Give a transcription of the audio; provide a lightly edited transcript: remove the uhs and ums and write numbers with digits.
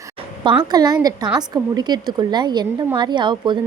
பார்க்கலாம் இந்த டாஸ்க்கை முடிக்கிறதுக்குள்ளே எந்த மாதிரி ஆக போகுதுன்னு.